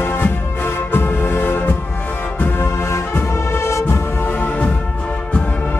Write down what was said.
(no speech)